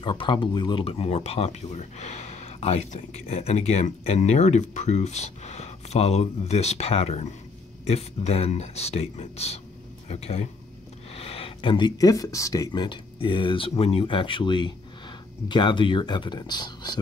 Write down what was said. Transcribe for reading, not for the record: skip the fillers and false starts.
Are probably a little bit more popular, I think. And again, and narrative proofs follow this pattern, if-then statements, okay? And the if statement is when you actually gather your evidence. So